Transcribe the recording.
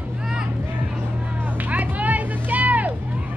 All right, boys, let's go!